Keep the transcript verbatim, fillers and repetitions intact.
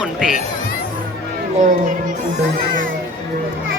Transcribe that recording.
PhonePe.